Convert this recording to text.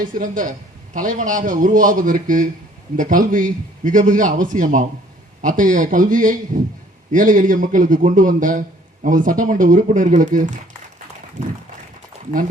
சிறந்த தலைவனாக உருவாவதற்கு இந்த கல்வி மிக மிக அவசியமாகும். அத்தகைய கல்வியை ஏழை எளிய மக்களுக்கு கொண்டு வந்த நமது சட்டமன்ற உறுப்பினர்களுக்கு நன்றி.